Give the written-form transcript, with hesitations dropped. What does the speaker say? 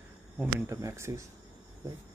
momentum axis, right?